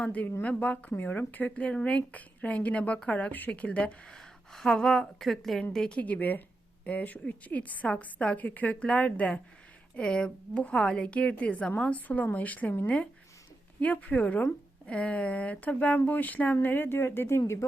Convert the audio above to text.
Dibime bakmıyorum. Köklerin rengine bakarak şu şekilde hava köklerindeki gibi şu iç saksıdaki kökler de bu hale girdiği zaman sulama işlemini yapıyorum. Tabii ben bu işlemleri dediğim gibi.